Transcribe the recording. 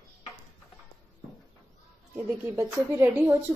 ये देखिए बच्चे भी रेडी हो चुके।